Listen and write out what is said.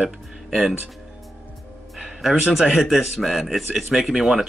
And ever since I hit this, man, it's making me want to